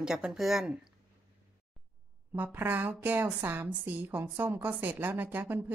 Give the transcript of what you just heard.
จ้ะเพื่อนๆ มะพร้าวแก้วสามสีของส้มก็เสร็จแล้วนะจ๊ะเพื่อนๆ